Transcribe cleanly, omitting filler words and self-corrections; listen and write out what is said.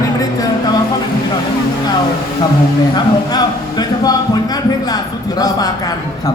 นี่ไม่ได้เจอแต่ว่าเข้าเป็นพี่น้องที่เรา ครับผมแม่ ครับผมเอ้าโดยเฉพาะผลงานเพลงล่าสุดที่เราฝากกัน ครับ